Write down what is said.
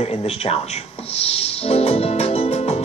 In this challenge.